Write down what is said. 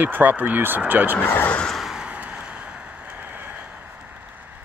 Proper use of judgment.